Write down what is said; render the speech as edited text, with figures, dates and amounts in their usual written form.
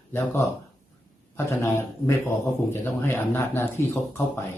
แล้วก็ พัฒนาไม่พอก็คงจะต้องให้อำนาจหน้าที่เข้าไป